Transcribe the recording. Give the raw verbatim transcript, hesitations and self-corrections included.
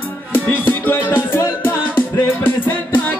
Y si tú estás suelta, representa.